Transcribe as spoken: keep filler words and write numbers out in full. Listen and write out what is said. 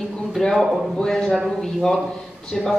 Druhého odboje řadu výhod, třeba.